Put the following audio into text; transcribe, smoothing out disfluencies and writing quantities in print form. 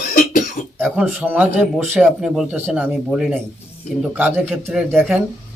এখন সমাজে বসে আপনি বলতেছেন আমি বলি নাই, কিন্তু কাজের ক্ষেত্রে দেখেন।